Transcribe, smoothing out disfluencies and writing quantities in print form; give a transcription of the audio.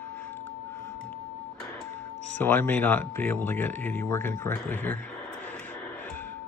So I may not be able to get 80 working correctly here.